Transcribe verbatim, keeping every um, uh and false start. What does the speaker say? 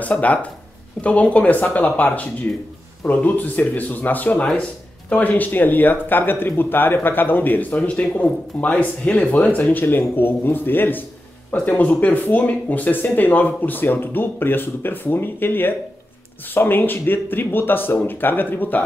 Essa data. Então vamos começar pela parte de produtos e serviços nacionais. Então a gente tem ali a carga tributária para cada um deles. Então a gente tem como mais relevantes, a gente elencou alguns deles. Nós temos o perfume, com sessenta e nove por cento do preço do perfume, ele é somente de tributação, de carga tributária.